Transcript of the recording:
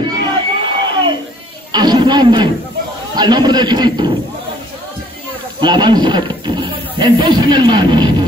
A su nombre, al nombre de Cristo. Alabanza. Entonces, mi hermano.